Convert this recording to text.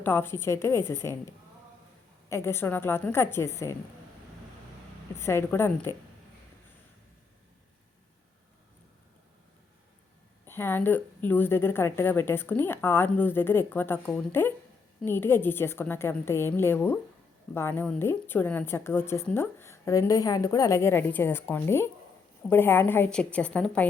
Top stitch అయితే వేసేసేయండి. Extra ఉన్న క్లాత్ని కట్ చేసేయండి. ఇటు సైడ్ కూడా అంతే. హ్యాండ్ లూజ్ దగ్గర కరెక్ట్గా పెట్టేసుకుని ఆర్మ్ లూజ్ దగ్గర ఎక్కువ తక్కువ ఉంటే నీట్గా అడ్జస్ట్ చేసుకోండి. నాకు అంత ఏం లేవు, బాగానే ఉంది. చూడండి ఎంత చక్కగా వచ్చేసిందో. రెండో హ్యాండ్ కూడా అలాగే రెడీ చేసేసుకోండి. ఇప్పుడు hand height check చేస్తాను. పైన.